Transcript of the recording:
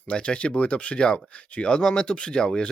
Najczęściej były to przydziały. Czyli od momentu przydziału, jeżeli